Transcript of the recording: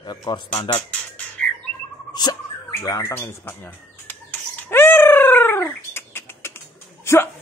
Ekor standar. Ganteng ini speknya.